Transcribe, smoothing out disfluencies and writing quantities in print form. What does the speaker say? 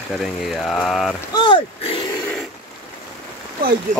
करेंगे यार।